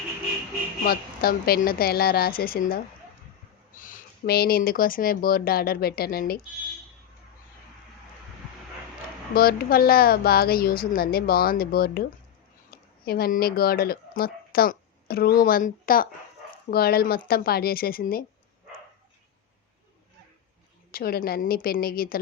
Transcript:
మొత్తం పెన్నుతో ఎలా రాసేసిందో. మెయిన్ ఇందుకోసమే బోర్డు ఆర్డర్ పెట్టానండి. బోర్డు వల్ల బాగా యూస్ ఉందండి, బాగుంది బోర్డు. ఇవన్నీ గోడలు మొత్తం రూమ్ అంతా గోడలు మొత్తం పాడు చేసేసింది. చూడండి అన్ని పెన్ను గీతలు.